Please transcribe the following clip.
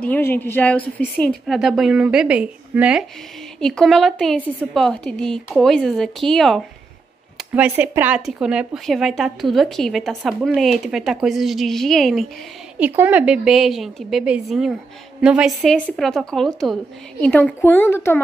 Gente, já é o suficiente pra dar banho no bebê, né? E como ela tem esse suporte de coisas aqui, ó, vai ser prático, né? Porque vai tá tudo aqui, vai tá sabonete, vai tá coisas de higiene. E como é bebê, gente, bebezinho, não vai ser esse protocolo todo. Então, quando tomar